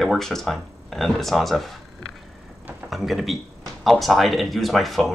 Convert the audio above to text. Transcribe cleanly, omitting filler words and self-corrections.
It works just fine, and it's not as if I'm gonna be outside and use my phone.